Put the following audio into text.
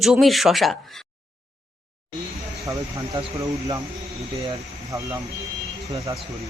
জমির শশা। সবে ধান চাষ করে উঠলাম, উঠে আর ভাবলাম শসা চাষ করি।